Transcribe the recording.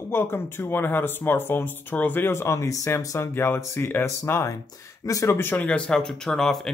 Welcome to one of How to Smartphones tutorial videos on the Samsung Galaxy S9. In this video, I'll be showing you guys how to turn off.